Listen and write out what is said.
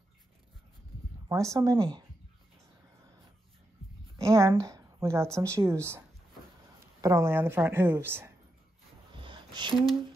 Why so many? And we got some shoes, but only on the front hooves. Shoes.